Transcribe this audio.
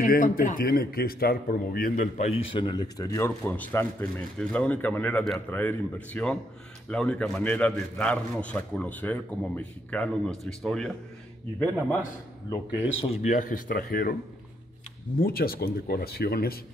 Presidente tiene que estar promoviendo el país en el exterior constantemente. Es la única manera de atraer inversión, la única manera de darnos a conocer como mexicanos nuestra historia. Y ve nada más lo que esos viajes trajeron, muchas condecoraciones.